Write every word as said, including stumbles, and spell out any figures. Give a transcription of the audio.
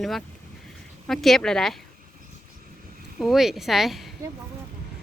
มา มาเก็บเลยได้ อุ้ยใส่ เก็บบ่เบิด.